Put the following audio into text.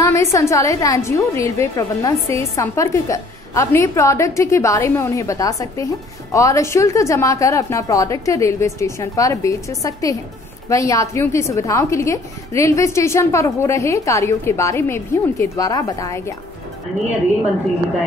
में संचालित NGO railway प्रबंधन से संपर्क कर अपने प्रोडक्ट के बारे में उन्हें बता सकते हैं और शुल्क जमा कर अपना product railway station पर बेच सकते हैं। वहीं यात्रियों की सुविधाओं के लिए रेलवे स्टेशन पर हो रहे कार्यों के बारे में भी उनके द्वारा बताया गया। माननीय रेल मंत्री जी का।